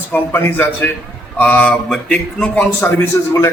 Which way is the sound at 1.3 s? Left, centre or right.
Centre.